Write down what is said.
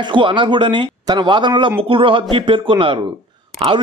కు అనర్హుడని తన వాదనలో ముకుల్ రోహత్గి పేర్కొన్నారు. 6